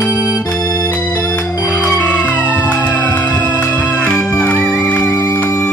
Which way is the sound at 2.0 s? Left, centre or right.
Centre.